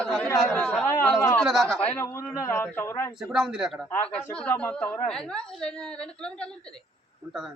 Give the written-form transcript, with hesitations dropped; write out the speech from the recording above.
మన వంతుల దాకా. పైన ఊరున్నది అంత ఊరా. శకుడా ఉంది అక్కడ. శకుడాం అంత ఊరా. 2 కిలోమీటర్లు ఉంటుంది. ఉంటుందండి.